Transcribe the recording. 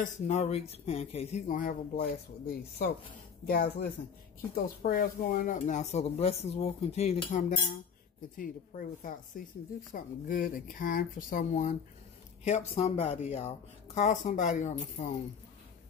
Narik's pancakes. He's going to have a blast with these. So, guys, listen. Keep those prayers going up now so the blessings will continue to come down. Continue to pray without ceasing. Do something good and kind for someone. Help somebody, y'all. Call somebody on the phone.